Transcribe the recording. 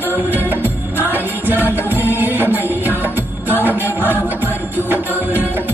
आई जालू हे मैया, कौन भाव पर तू।